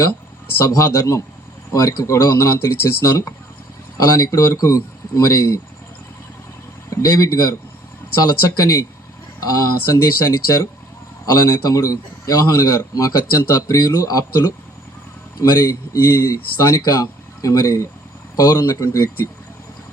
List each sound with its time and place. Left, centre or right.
0.6 s a man's voice: left
6.9 s a man's voice: left
8.3 s a man's voice: left
11.3 s a man's voice: left